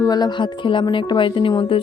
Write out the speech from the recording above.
দুপুরবেলা ভাত খেলাম, মানে একটা বাড়িতে নিমন্ত্রণ।